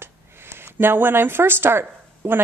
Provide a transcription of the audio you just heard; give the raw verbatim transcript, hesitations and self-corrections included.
Now when I first start, when I